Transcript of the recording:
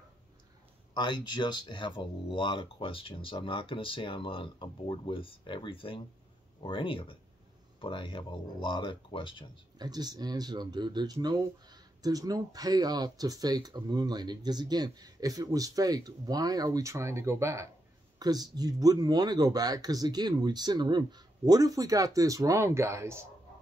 I just have a lot of questions. I'm not going to say I'm on board with everything or any of it, but I have a lot of questions. I just answered them, dude. There's no payoff to fake a moon landing. Because, again, if it was faked, why are we trying to go back? Because you wouldn't want to go back. Because, again, we'd sit in the room. What if we got this wrong, guys?